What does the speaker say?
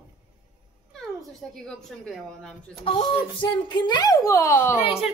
No, coś takiego przemknęło nam przez myśl. O, przemknęło! Rachel.